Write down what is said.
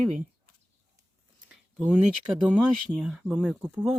Полуничка домашня, бо ми купували.